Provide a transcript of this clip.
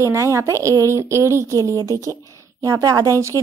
लेना है यहाँ पे एड़ी के लिए। देखिए यहाँ पे आधा इंच के।